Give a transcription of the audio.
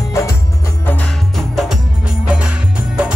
(no speech)